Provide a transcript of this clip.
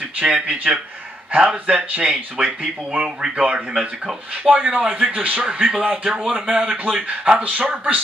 Championship. How does that change the way people will regard him as a coach? Well, you know, I think there's certain people out there automatically have a certain